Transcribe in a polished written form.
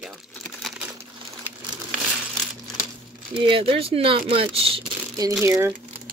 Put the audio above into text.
Yeah, there's not much in here.